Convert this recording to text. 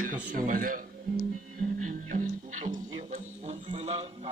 Скасовано.